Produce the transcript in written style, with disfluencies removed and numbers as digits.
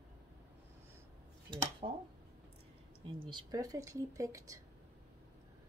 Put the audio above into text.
Beautiful. And these perfectly picked.